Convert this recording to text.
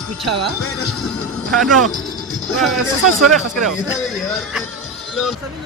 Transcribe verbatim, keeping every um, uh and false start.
Escuchaba. Ah, no. No, esas son sus orejas, creo.